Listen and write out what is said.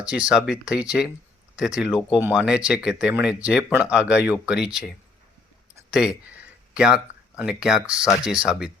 સાબિત થઈ છે. તેથી લોકો માને છે કે તેમણે જે પણ આગાહીઓ કરી છે તે ક્યાંક અને ક્યાંક સાચી સાબિત.